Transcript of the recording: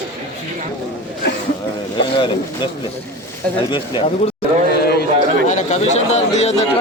ఏం కావాలి, బెస్ట్లే, అది బెస్ట్లే. ఆయన కమిషన్ దాన్ని తీయద్దు.